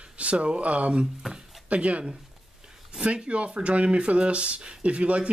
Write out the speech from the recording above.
So, again, thank you all for joining me for this. If you like